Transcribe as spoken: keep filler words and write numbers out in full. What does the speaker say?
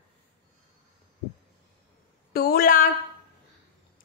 two lakh